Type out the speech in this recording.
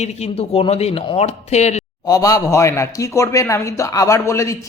কিন্তু কোনোদিন অর্থের অভাব হয় না। কি করবেন আমি কিন্তু আবার বলে দিচ্ছি।